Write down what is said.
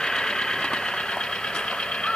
(no speech)